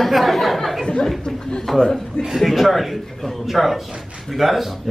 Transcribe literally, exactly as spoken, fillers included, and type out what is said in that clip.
Sorry. Hey, Charlie, Charles, you got us?